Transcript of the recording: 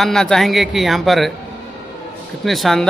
जानना चाहेंगे कि यहाँ पर कितनी शानदार।